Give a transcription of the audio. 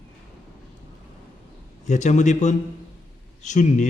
याच्यामध्ये पण 0.